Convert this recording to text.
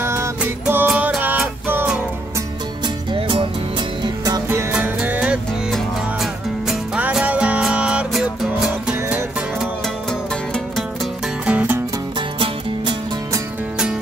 Mi corazón, qué bonita piedrecita para darme un tropezón.